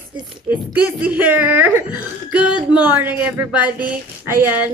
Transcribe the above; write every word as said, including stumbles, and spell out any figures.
It's, it's Chrissy here. Good morning, everybody. Ayan.